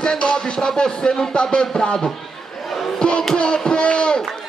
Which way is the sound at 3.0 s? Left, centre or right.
Left.